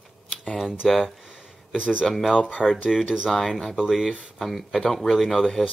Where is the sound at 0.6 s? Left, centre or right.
Centre.